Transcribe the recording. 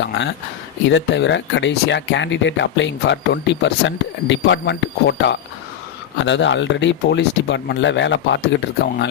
இதை தவிர கடைசியாக candidate applying for 20% department quota, அதாவது ஆல்ரெடி போலீஸ் டிபார்ட்மெண்ட்டில் வேலை பார்த்துக்கிட்டு இருக்கவங்க.